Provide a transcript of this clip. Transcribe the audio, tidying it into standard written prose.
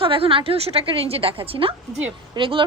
সব এখন 1800 টাকা রেঞ্জে দেখাচ্ছি না? জি। রেগুলার।